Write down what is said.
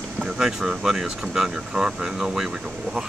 Yeah, thanks for letting us come down your carpet. No way we can walk.